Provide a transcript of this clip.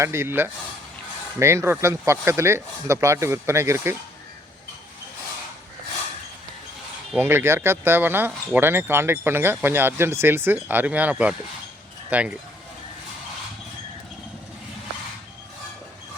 இல்லை. மெயின் ரோட்லேருந்து பக்கத்துலேயே இந்த பிளாட்டு விற்பனைக்கு இருக்குது. உங்களுக்கு யாருக்காவது தேவைன்னா உடனே காண்டாக்ட் பண்ணுங்கள். கொஞ்சம் அர்ஜென்ட் சேல்ஸு, அருமையான plot. Thank you.